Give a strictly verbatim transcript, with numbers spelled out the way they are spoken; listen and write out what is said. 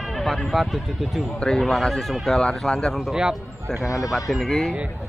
empat empat tujuh tujuh. Terima kasih, semoga laris lancar untuk Siap. dagangan Pak Din iki. Oke.